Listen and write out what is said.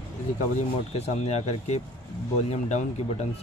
Recovery mode के सामने आकर के वॉल्यूम डाउन के बटन।